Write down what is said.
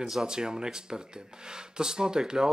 Organizācijām un ekspertiem. Tas noteikti ļautu.